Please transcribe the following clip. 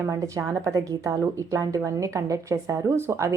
And జానపద గీతాలు ఇట్లాంటివన్నీ కండక్ట్ చేశారు. సో అవి.